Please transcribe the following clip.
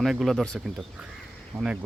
অনেকগুলো ধরছে কিন্তু, অনেক।